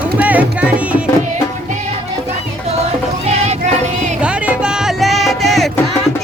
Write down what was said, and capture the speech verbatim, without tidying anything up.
ویکھنی۔ گھر والے دے۔